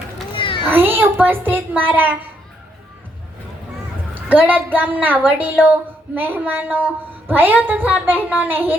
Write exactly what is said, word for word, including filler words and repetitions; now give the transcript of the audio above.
અહીં ઉપસ્થિત મારા ગળદ ગામના વડીલો, મહેમાનો, ભાઈઓ તથા બહેનોને.